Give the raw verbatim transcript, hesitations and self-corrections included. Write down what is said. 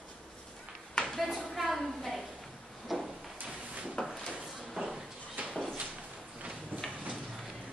Wëczuchrałim wërëkiem.